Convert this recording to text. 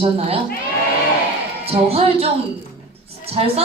셨나요? 저 활 좀 잘 쏴.